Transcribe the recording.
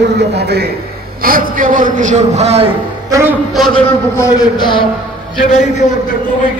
মূল্য পাবে। আজকে আমার কৃষক ভাই তার উৎপাদনের উপকরণের দাম যেটা ইতিমধ্যে কমে।